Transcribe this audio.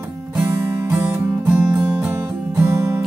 (no speech)